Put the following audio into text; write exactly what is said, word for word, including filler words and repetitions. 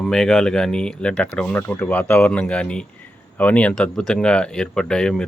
మేఘాలు కానీ, లేదంటే అక్కడ ఉన్నటువంటి వాతావరణం కానీ అవన్నీ ఎంత అద్భుతంగా ఏర్పడ్డాయో మీరు.